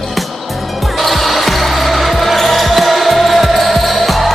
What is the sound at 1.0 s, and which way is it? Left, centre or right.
Basketball bounce, centre.